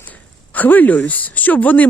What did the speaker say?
Хвилююсь, щоб вони.